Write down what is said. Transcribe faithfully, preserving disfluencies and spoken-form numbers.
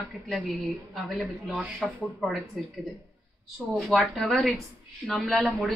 மார்க்கெட்டில் we available lot of food products இருக்குது. So what ever it's நம்மளால் முடி.